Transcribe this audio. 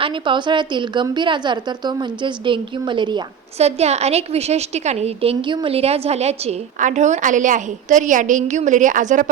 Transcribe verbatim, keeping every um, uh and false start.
आणि पावसाळ्यातील गंभीर आजार तर तो म्हणजेच डेंग्यू मलेरिया. सध्या अनेक विशेष ठिकाणी डेंग्यू मलेरिया झाल्याचे आढळून आलेले आहे. तर या डेंग्यू मलेरिया आजारापासून.